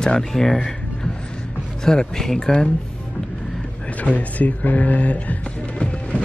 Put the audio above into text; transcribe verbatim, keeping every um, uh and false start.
Down here. Is that a paint gun? Victoria's Secret.